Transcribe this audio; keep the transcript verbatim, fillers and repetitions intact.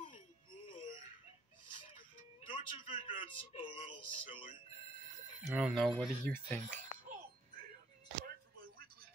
Oh, boy. Don't you think that's a little silly? I don't know. What do you think? Oh, man. It's time for my weekly.